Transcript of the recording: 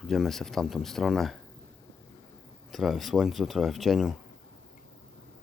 Idziemy sobie w tamtą stronę. Trochę w słońcu, trochę w cieniu.